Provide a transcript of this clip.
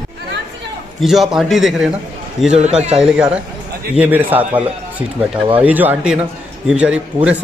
ये जो आप आंटी देख रहे हैं ना, ये जो लड़का चाय लेके आ रहा है, ये मेरे साथ वाला सीट में बैठा हुआ है। और ये जो आंटी है ना, ये बेचारी पूरे।